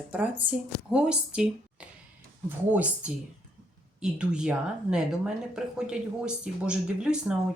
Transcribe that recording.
Праці гості. В гості іду я, не до мене приходять гості. Боже, дивлюсь на.